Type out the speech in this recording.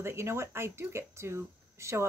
That, you know what, I do get to show up.